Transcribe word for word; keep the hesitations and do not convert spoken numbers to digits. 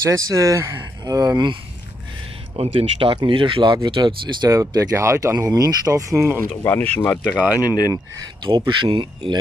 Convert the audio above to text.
Prozesse ähm, und den starken Niederschlag wird, ist der, der Gehalt an Huminstoffen und organischen Materialien in den tropischen Ländern.